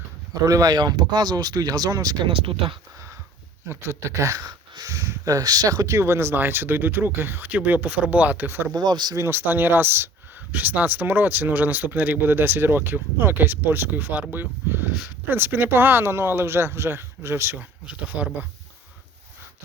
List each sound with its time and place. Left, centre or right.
0.4 s speech: right
0.8 s speech: right
3.7 s speech: right
4.2 s speech: right
8.7 s speech: right
9.1 s speech: right
17.6 s speech: centre